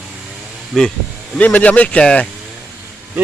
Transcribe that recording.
นี่ นี่มันยังไม่แก่